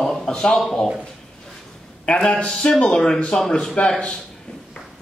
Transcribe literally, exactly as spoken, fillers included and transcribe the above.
A South Pole. And that's similar in some respects.